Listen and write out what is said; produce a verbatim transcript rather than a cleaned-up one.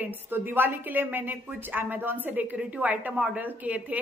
तो दिवाली के लिए मैंने कुछ अमेज़न से decorative item order किए थे।